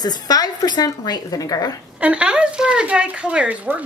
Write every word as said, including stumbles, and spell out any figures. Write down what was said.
This is five percent white vinegar. And as for our dye colors, we're